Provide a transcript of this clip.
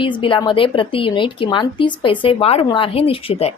वीज बिलामध्ये प्रति युनिट किमान 30 पैसे वाढ होणार हे निश्चित आहे.